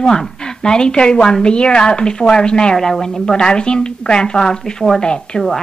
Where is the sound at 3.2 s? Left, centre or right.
Left.